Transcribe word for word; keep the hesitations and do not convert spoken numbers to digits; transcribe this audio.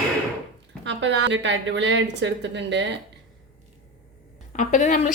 അപ്പോൾ ഇതാ അടിപൊളിയായി അടിച്ചെടുത്തിട്ടുണ്ട്. അപ്പോൾ ഇത് നമ്മൾ.